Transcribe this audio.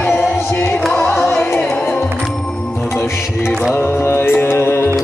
Shivaya. Namah Shivaya.